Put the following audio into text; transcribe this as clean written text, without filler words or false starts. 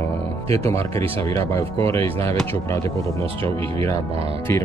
Tieto markery sa vyrábajú v Kórei, s najväčšou pravdepodobnosťou ich vyrába firma.